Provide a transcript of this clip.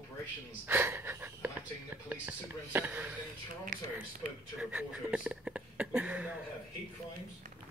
Operations. An acting police superintendent in Toronto spoke to reporters. We now have hate crimes.